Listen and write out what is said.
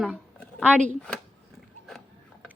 না। আড়ি।